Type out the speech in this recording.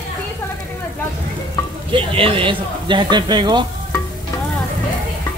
Sí, solo que tengo el plato. ¿Qué lleve eso? ¿Ya se te pegó? Ah, sí.